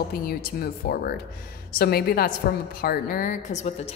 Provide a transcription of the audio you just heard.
Helping you to move forward. So maybe that's from a partner, because with the